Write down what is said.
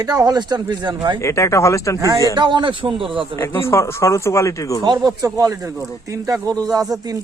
এটা Holstein Friesian ভাই। এটা একটা হলস্টাইন ফ্রিজিয়ান। হ্যাঁ, এটা অনেক সুন্দর জাতের, একদম সর্বোচ্চ কোয়ালিটির গরু। সর্বোচ্চ কোয়ালিটির গরু। তিনটা গরু যা আছে তিন।